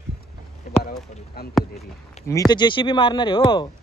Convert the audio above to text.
ते बरोबर पडेल काम तो धीरी. मी तर जेसीबी मारणार आहे हो.